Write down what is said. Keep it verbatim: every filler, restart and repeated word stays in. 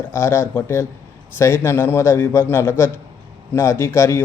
R R Patel સહિતના નર્મદા વિભાગના લગતના અધિકારીઓ.